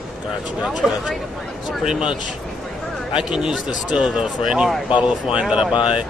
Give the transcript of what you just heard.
Gotcha. So pretty much, I can use this still though for any bottle of wine that I buy.